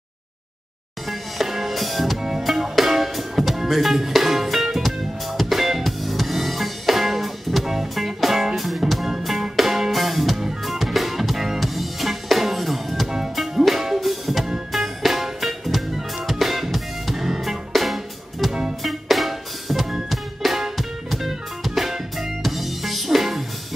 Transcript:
Make it here. Keep going on. Swing.